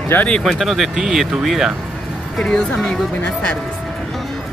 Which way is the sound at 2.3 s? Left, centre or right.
Centre.